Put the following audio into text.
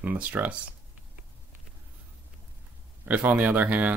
than the stress. If, on the other hand,